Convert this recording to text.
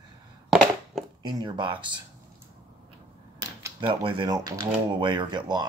in your box. That way they don't roll away or get lost.